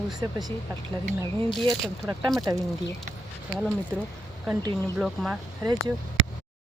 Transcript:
છે. પછી આટલા રીંગણા વીણી દઈએ તો થોડાક ટામેટા વીણી દઈએ. તો હાલો મિત્રો, કન્ટિન્યુ બ્લોકમાં રહેજો.